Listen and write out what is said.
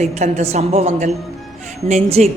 தந்த சம்பவங்கள், நெஞ்சை.